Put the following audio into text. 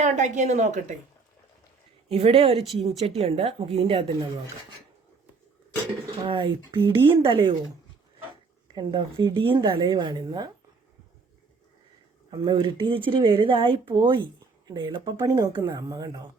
ഉണ്ടാക്കിയെന്ന് നോക്കട്ടെ. ഇവിടെ ഒരു ചീനിച്ചട്ടിയുണ്ട്, നമുക്ക് ഇതിന്റെ അകത്ത് തന്നെ നോക്കാം. ആ, പിടിയും തലയോ കണ്ടോ, പിടിയും തലയുമാണിന്ന്. അമ്മ ഉരുട്ടി ഇച്ചിരി വലുതായി പോയി. കണ്ടോ, എളുപ്പപ്പണി നോക്കുന്ന അമ്മ കണ്ടോ.